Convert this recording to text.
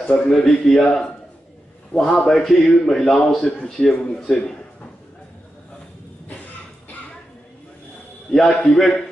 Sir ने भी किया, वहां बैठी हुई महिलाओं से पूछिए, उनसे भी, या टिबेट।